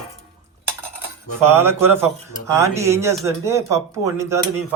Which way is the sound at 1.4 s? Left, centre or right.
Centre.